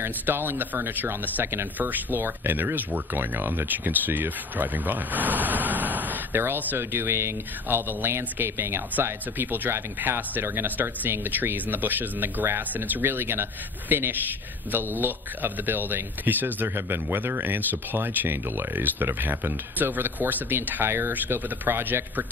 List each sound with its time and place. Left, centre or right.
0.0 s speech: right
1.4 s speech: right
1.8 s speech: right
6.8 s speech: right
16.7 s speech: right
20.8 s speech: right